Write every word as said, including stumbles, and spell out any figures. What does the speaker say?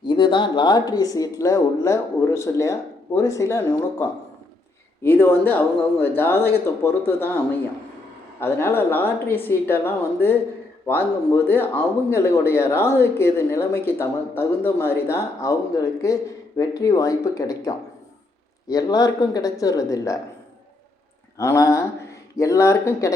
இதுதான் லாட்ரி சீட்டில் உள்ள ஒரு சில ஒரு சில நுணுக்கம். இது வந்து அவங்கவுங்க ஜாதகத்தை பொறுத்து தான் அமையும். அதனால் லாட்ரி சீட்டெல்லாம் வந்து வாங்கும்போது அவங்களுடைய ராகு கேது நிலைமைக்கு தம தகுந்த மாதிரி தான் அவங்களுக்கு வெற்றி வாய்ப்பு கிடைக்கும். எல்லாருக்கும் கிடைச்சிட்றதில்ல, ஆனால் எல்லாருக்கும் கிடை.